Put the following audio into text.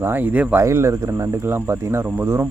தான். இதே வயலில் இருக்கிற நண்டுக்கெல்லாம் பார்த்தீங்கன்னா ரொம்ப தூரம்.